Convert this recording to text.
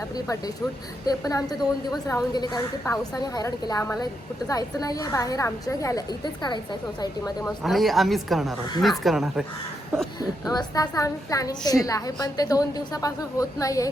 Pre birthday shoot, ते पण आमचे 2 दिवस राहून गेले, कारण की पावसाने हैराण केले आम्हाला. कुठं जायचं नाही आहे बाहेर, आमच्या घ्यायला इथेच करायचं आहे सोसायटीमध्ये मस्त. आणि आम्हीच करणार आहोत, मीच करणार आहे. मस्त असं आम्ही प्लॅनिंग केलेलं आहे, पण ते 2 दिवसापासून होत नाहीये.